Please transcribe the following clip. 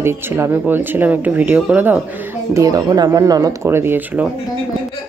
দিচ্ছিলো। আমি বলছিলাম একটু ভিডিও করে দাও, দিয়ে তখন আমার ননদ করে দিয়েছিল।